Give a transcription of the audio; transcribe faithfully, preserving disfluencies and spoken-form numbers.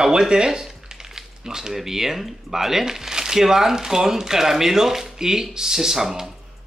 Cacahuetes, no se ve bien, ¿vale? Que van con caramelo y sésamo.